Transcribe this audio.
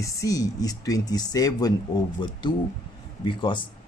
C is 27 over 2 because